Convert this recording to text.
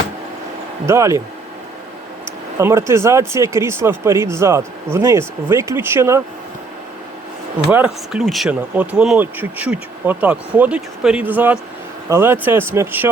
Далі. Амортизація крісла вперед-зад. Вниз виключена, вверх включена. От воно чуть-чуть отак ходить вперед-зад, але це смягчає.